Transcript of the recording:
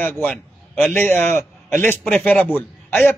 kowan, less preferable. Aya